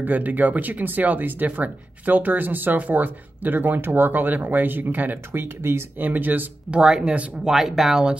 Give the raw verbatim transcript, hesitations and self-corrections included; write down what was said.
Good to go. But you can see all these different filters and so forth that are going to work, all the different ways you can kind of tweak these images, brightness, white balance.